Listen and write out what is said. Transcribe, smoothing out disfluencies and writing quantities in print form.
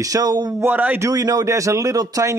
So what I do, you know, there's a little tiny